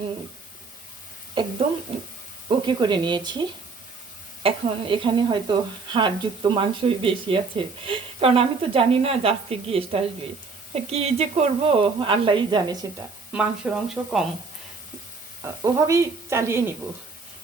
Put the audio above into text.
একদম ওকে করে নিয়েছি। এখন এখানে হয়তো হাড়যুক্ত মাংসই বেশি আছে, কারণ আমি তো জানি না যে আজকে গেস্ট আসবে, কি যে করব আল্লাহই জানে সেটা। মাংসের অংশ কম, ওভাবেই চালিয়ে নিব।